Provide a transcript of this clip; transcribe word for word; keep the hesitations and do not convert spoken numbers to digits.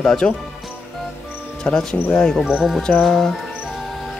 나죠? 자라 친구야, 이거 먹어보자.